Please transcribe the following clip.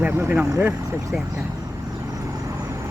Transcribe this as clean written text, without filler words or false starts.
แบบนี้พี่น้องเด้อแซ่บๆจ้ะ